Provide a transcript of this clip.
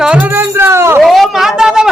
నారదేంద్ర. ఓ మాతాద.